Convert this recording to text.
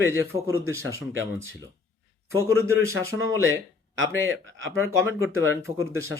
যে ফখরুদ্দিন শাসন কেমন ছিল। ফখরুদ্দিনের শাসন আমলে আপনারা কমেন্ট করতে পারেন ফখরুদ্দিন শাসন।